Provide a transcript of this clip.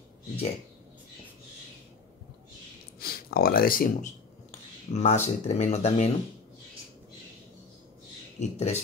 Y. Ahora decimos, más entre menos da menos, y 3